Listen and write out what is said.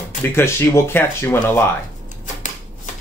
Because she will catch you in a lie.